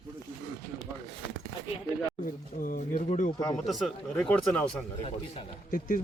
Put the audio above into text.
निरगुडे. हा, मग तसं रेकॉर्डचं नाव सांगा, रेकॉर्ड. 33.